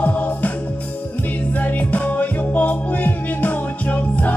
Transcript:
Вниз за рікою поплив віночок.